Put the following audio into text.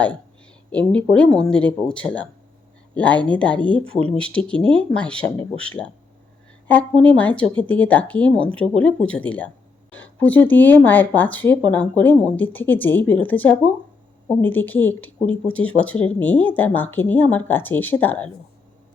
এমনি করে মন্দিরে পৌঁছালাম। লাইনে দাঁড়িয়ে ফুল মিষ্টি কিনে মায়ের সামনে বসলাম। এক মনে মায়ের চোখের দিকে তাকিয়ে মন্ত্র বলে পুজো দিলাম। পুজো দিয়ে মায়ের পা ছুঁয়ে প্রণাম করে মন্দির থেকে যেই বেরোতে যাব, অমনি দেখি একটি 20-25 বছরের মেয়ে তার মাকে নিয়ে আমার কাছে এসে দাঁড়ালো।